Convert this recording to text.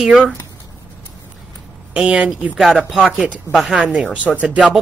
Here, and you've got a pocket behind there. So it's a double